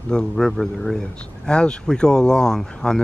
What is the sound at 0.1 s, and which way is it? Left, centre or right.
Speech, centre.